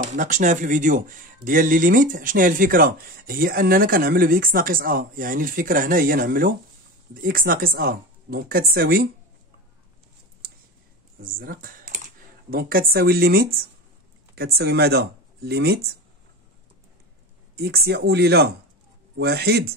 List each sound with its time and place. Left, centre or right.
0.0 s speech: right
11.1 s speech: right
17.6 s speech: right